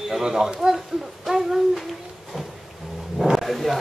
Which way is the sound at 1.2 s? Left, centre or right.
Centre.